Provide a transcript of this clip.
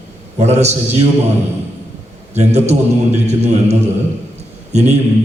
വളരെ സജീവമായി രംഗത്ത് വന്നുകൊണ്ടിരിക്കുന്നു എന്നത് ഇനിയും.